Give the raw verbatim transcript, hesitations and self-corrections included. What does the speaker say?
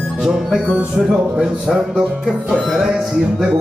Yo me consuelo pensando que fue traición de